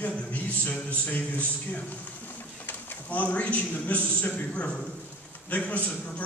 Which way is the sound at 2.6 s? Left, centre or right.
Left.